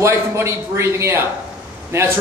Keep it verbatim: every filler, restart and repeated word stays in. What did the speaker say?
Away from body, breathing out. Now to